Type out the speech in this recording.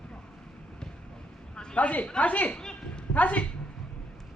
다시 다시 다시.